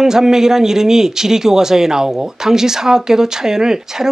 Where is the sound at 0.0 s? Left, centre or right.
Centre.